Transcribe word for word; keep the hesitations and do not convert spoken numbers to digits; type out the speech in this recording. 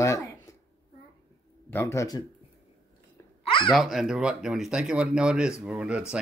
That. Don't touch it. Ah! Don't, and what, when you're thinking what you know what it is, we're gonna do it the same.